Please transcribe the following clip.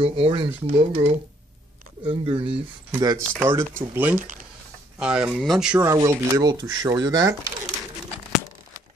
Orange logo underneath that started to blink. I am not sure I will be able to show you that.